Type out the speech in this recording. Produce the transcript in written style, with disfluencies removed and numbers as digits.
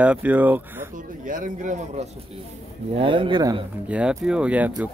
Gap yo'q. Motorda yarim gram ham расход yo'q. Yarim gram. Gap yo'q, gap yo'q.